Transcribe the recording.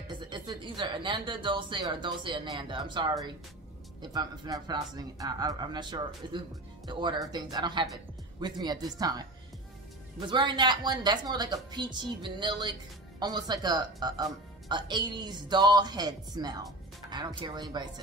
It's either Ananda Dulce or Dulce Ananda. I'm sorry if I'm not pronouncing, I'm not sure the order of things. I don't have it with me at this time. Was wearing that one. That's more like a peachy, vanillic, almost like a 80s doll head smell. I don't care what anybody says.